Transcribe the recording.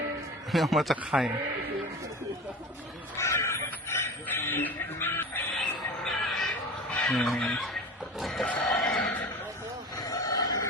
อันนี้ออกมาจากไข่